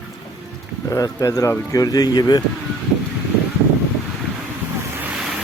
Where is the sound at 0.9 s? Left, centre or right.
Left.